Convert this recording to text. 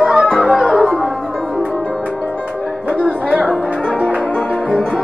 Look at his hair.